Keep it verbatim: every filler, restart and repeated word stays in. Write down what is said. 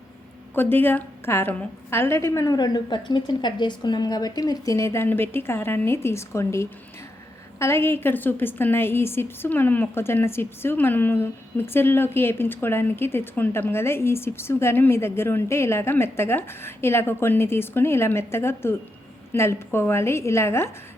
కొద్దిగా కారము. ఆల్రెడీ మనం రెండు పచ్చిమిర్చిని కట్ చేసుకున్నాం కాబట్టి మీరు తినేదాన్ని బట్టి కారాన్ని తీసుకోండి. అలాగే ఇక్కడ చూపిస్తున్న ఈ చిప్స్ మనం మొక్కజొన్న చిప్స్ మనము మిక్సర్లోకి వేయించుకోవడానికి తెచ్చుకుంటాం కదా, ఈ చిప్స్ కానీ మీ దగ్గర ఉంటే ఇలాగ మెత్తగా ఇలాగ కొన్ని తీసుకుని ఇలా మెత్తగా తు నలుపుకోవాలి. ఇలాగా.